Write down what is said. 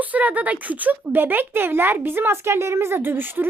Bu sırada da küçük bebek devler bizim askerlerimizle dövüştürüyor.